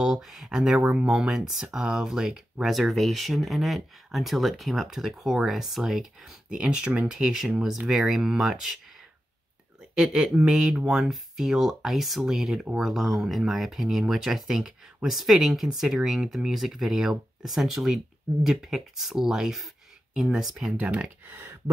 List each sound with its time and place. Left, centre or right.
0.0 s speech: centre
9.8 s speech: centre
20.8 s speech: centre